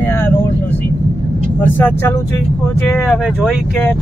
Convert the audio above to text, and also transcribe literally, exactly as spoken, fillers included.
આ રોડનો સીન, વરસાદ ચાલુ છે, હવે જોઈ કે.